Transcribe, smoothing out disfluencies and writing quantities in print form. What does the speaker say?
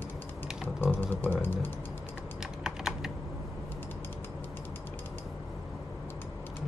Todo eso se puede vender.